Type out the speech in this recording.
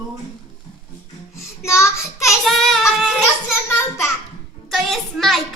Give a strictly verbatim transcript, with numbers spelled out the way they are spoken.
No, to jest okropna małpa. To jest Majka.